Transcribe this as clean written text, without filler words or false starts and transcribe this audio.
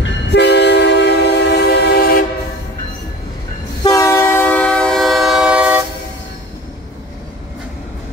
(no speech)